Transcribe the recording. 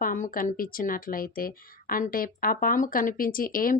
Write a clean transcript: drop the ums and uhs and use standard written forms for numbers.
పాము కనిపించినట్లయితే, అంటే ఆ పాము కనిపించి ఏం